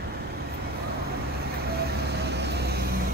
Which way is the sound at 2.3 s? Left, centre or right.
Right.